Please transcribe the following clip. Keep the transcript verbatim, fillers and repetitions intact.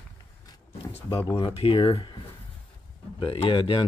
It's bubbling up here. But yeah, down